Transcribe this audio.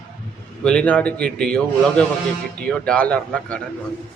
வெளிநாடு கிட்டேயோ உலக வங்கி கிட்டேயோ டாலரில் கடன் வாங்கு.